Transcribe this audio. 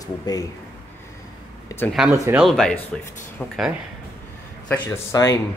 Will be. It's an Hamilton Elevators lift. Okay. It's actually the same.